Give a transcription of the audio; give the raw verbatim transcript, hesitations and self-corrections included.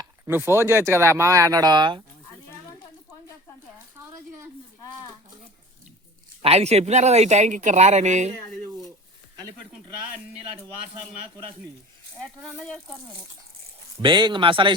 నువ్వు ఫోన్ చేయొచ్చు కదా మామ అన్నాడు. ఆయన చెప్పినారు కదా ఈ టైంకి ఇక్కడ రారని. కలిపెట్టుకుంటారా అన్ని ఇలాంటి వారసాలనా కురాకుని. ఎట్లనన్నా చేసుకోరు మీరు. బే ఇంక మసాలా.